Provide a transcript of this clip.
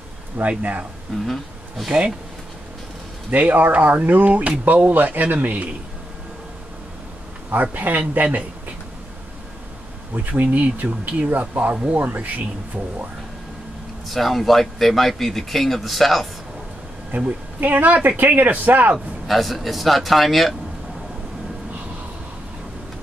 Right now. Mm-hmm. Okay? They are our new Ebola enemy. Our pandemic, which we need to gear up our war machine for. Sounds like they might be the king of the South. And they are not the king of the South. It's not time yet?